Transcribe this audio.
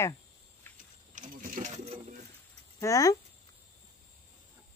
I'm gonna grab it over there. Huh?